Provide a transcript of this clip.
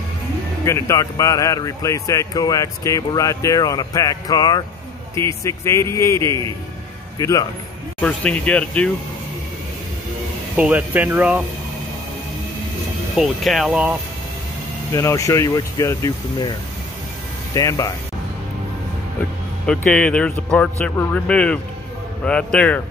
I'm going to talk about how to replace that coax cable right there on a PACCAR T680 880. Good luck. First thing you got to do, pull that fender off, pull the cowl off, then I'll show you what you got to do from there. Stand by. Okay, there's the parts that were removed right there.